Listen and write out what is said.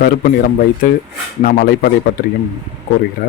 கருப்பு நிறம் வைத்து நாம் அழைப்பதை பற்றியும் கூறுகிறார்.